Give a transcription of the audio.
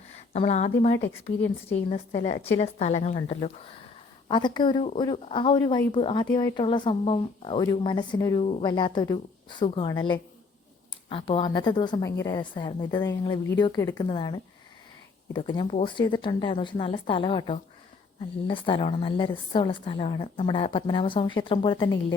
നമ്മൾ ആദ്യമായിട്ട് എക്സ്പീരിയൻസ് ചെയ്യുന്ന ചില സ്ഥലങ്ങളുണ്ടല്ലോ, അതൊക്കെ ഒരു ഒരു ആ ഒരു വൈബ്, ആദ്യമായിട്ടുള്ള സംഭവം ഒരു മനസ്സിനൊരു വല്ലാത്തൊരു സുഖമാണല്ലേ. അപ്പോൾ അന്നത്തെ ദിവസം ഭയങ്കര രസമായിരുന്നു. ഇത് ഞങ്ങൾ വീഡിയോ ഒക്കെ എടുക്കുന്നതാണ്. ഇതൊക്കെ ഞാൻ പോസ്റ്റ് ചെയ്തിട്ടുണ്ടായിരുന്നു. പക്ഷെ നല്ല സ്ഥലമാണ് കേട്ടോ, നല്ല സ്ഥലമാണ്, നല്ല രസമുള്ള സ്ഥലമാണ്. നമ്മുടെ പത്മനാഭസ്വാമി ക്ഷേത്രം പോലെ തന്നെ ഇല്ലേ.